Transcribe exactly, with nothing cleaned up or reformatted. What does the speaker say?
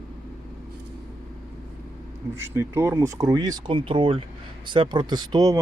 Ручний тормоз, круїз-контроль, все протестовано.